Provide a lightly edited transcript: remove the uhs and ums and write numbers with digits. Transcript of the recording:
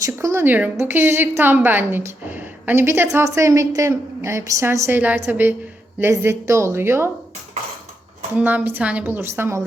Küçük kullanıyorum. Bu küçücük tam benlik. Hani bir de tahta yemekte pişen şeyler tabii lezzetli oluyor. Bundan bir tane bulursam alacağım.